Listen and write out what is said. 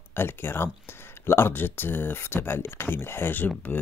الكرام. الأرض جات في تبع الإقليم الحاجب.